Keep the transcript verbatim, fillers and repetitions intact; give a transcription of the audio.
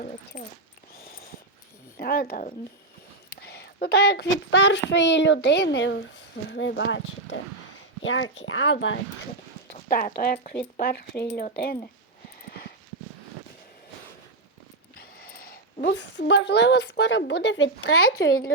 Вилетіло. Да, да. Ну, так як від першої людини ви бачите. Як я бачу. Так, то як від першої людини. Ну, можливо, скоро буде від третьої.